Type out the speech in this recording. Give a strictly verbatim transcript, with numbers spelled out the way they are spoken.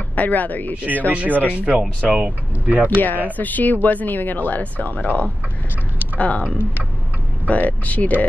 I'd rather you just film the She, at least she let us screen. film, so be happy with that. Yeah, so she wasn't even gonna let us film at all. Um, but she did.